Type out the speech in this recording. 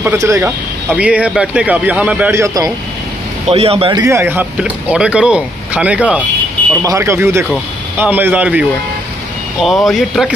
पता चलेगा। अब ये है बैठने का, अब यहाँ मैं बैठ जाता हूँ और यहाँ बैठ गया, यहाँ ऑर्डर करो खाने का और बाहर का व्यू देखो, हाँ मज़ेदार व्यू है। और ये ट्रक।